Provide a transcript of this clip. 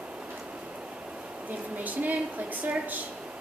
The information in, click search.